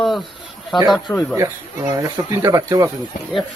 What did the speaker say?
700-800 হইবা। 103টা বাচ্চাও আছে।